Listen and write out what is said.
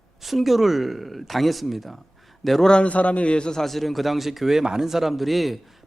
순교를 당했습니다. 네로라는 사람에 의해서 사실은 그 당시 교회의 많은 사람들이